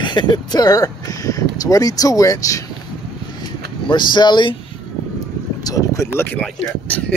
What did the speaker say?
Third, 22 inch Marcelli. I told you to quit looking like that.